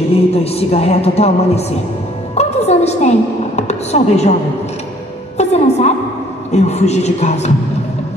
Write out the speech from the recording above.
Direita e siga reto até o amanhecer. Quantos anos tem? Sou bem jovem. Você não sabe? Eu fugi de casa.